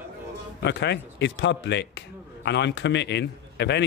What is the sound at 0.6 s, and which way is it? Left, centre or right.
Speech, left.